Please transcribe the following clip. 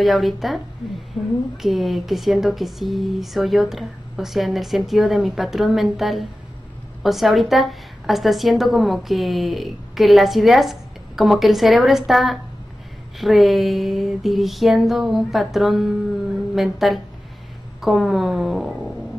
Ahorita que siento que sí soy otra, o sea, en el sentido de mi patrón mental. O sea, ahorita hasta siento como que las ideas, como que el cerebro está redirigiendo un patrón mental, como.